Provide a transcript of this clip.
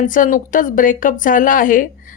त्यांचं नुकतंच ब्रेकअप झालं आहे.